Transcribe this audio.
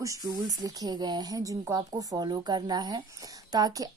कुछ रूल्स लिखे गए हैं जिनको आपको फॉलो करना है ताकि।